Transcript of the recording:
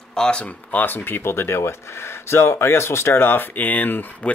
Awesome, awesome people to deal with. So I guess we'll start off in with